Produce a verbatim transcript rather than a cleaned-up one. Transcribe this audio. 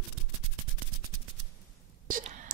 C'è.